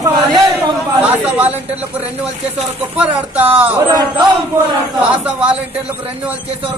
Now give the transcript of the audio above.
భాష వాలంటీర్లకు రెన్యువల్ చేసే వరకు పోరాడతాం. భాష వాలంటీర్లకు రెన్యువల్ చేసే వరకు.